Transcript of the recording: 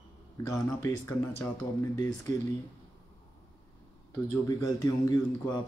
गाना पेश करना चाहता हूँ अपने देश के लिए। तो जो भी गलती होंगी उनको आप।